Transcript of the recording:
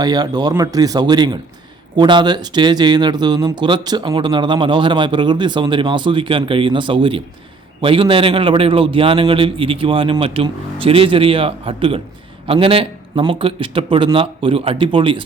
Dormitory സൗകര്യങ്ങൾ, കൂടാതെ stay ചെയ്യുന്നിടത്തു നിന്നും കുറച്ച് അങ്ങോട്ട് നടന്നാൽ മനോഹരമായ പ്രകൃതി സൗന്ദര്യം ആസ്വദിക്കാൻ കഴിയുന്ന സൗകര്യം, വൈകുന്നേരങ്ങളിൽ അവിടെയുള്ള ഉദ്യാനങ്ങളിൽ ഇരിക്കുവാനും മറ്റും ചെറിയ ചെറിയ ഹട്ടുകൾ, അങ്ങനെ നമുക്ക് ഇഷ്ടപ്പെടുന്ന ഒരു അടിപൊളി.